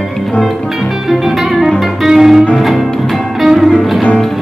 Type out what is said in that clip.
(no speech)